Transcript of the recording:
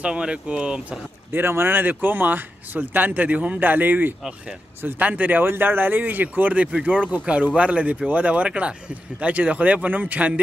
السلام علیکم. ډیره مننه د کومه سلطان ته دې هم ډالۍ وي. سلطان ته دې اول دا ډالۍ وي چې کور دې په جوړ کو، کاروبار له دې په وده ورکړه، دا چې د خدای په نوم چاندې.